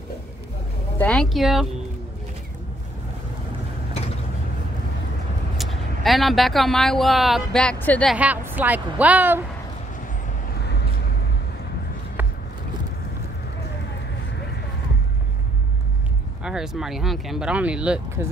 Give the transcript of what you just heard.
Thank you. And I'm back on my walk back to the house like, whoa. I heard somebody honking, but I only look because